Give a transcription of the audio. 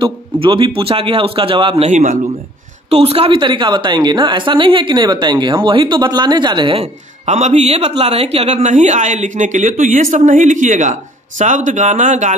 तो जो भी पूछा गया उसका जवाब नहीं मालूम है, तो उसका भी तरीका बताएंगे ना, ऐसा नहीं है कि नहीं बताएंगे, हम वही तो बतलाने जा रहे हैं। हम अभी ये बतला रहे हैं कि अगर नहीं आए लिखने के लिए तो ये सब नहीं लिखिएगा, शब्द, गाना, गाली।